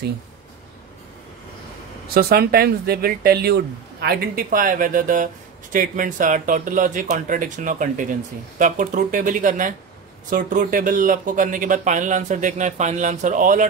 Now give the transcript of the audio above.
So sometimes they will tell you identify whether the statements are tautology, contradiction or contingency. तो आपको truth table ही करना है। So truth table आपको करने के बाद फाइनल आंसर देखना है। Final answer all are.